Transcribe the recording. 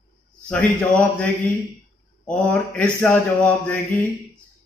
सही जवाब देगी और ऐसा जवाब देगी।